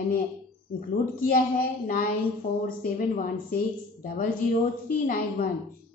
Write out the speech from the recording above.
मैंने इंक्लूड किया है 9471600391।